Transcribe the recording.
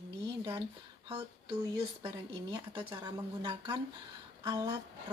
Ini dan how to use barang ini atau cara menggunakan alat.